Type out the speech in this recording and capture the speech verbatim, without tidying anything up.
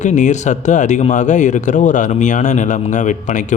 நீர் சத்து அதிகமாக இருக்கிற ஒரு அருமையான நிலம்ங்க விற்பனைக்கு.